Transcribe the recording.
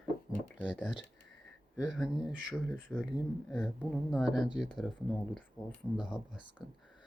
mutlu eder. Ve hani şöyle söyleyeyim, bunun narenciye tarafı ne olursa olsun daha baskın.